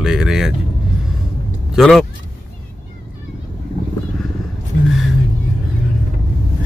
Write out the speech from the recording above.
ले रहे हैं जी। चलो।